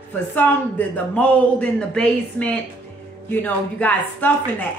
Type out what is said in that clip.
For some, the mold in the basement, you know, you got stuff in the